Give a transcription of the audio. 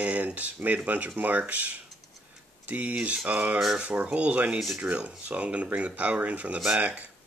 And made a bunch of marks. These are for holes I need to drill. So I'm going to bring the power in from the back.